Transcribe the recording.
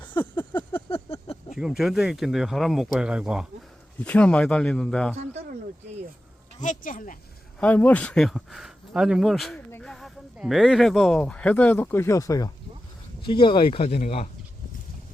지금 전쟁이 낀데 사람 못 구해가지고 이키나 많이 달리는데. 산들은 어째요? 했지 하면. 아니, 멀어요. 아니, 뭘. 맨날 하던데. 매일 해도 해도 해도 끝이었어요. 지겨가 이카지니가.